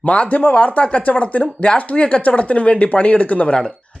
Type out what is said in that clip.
മാധ്യമ വാർത്താ കച്ചവടത്തിനും രാഷ്ട്രീയ കച്ചവടത്തിനും വേണ്ടി പണിയെടുക്കുന്നവരാണ്.